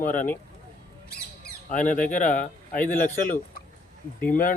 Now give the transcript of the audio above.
అని ఆయన దగ్గర 5 లక్షలు డిమాండ్.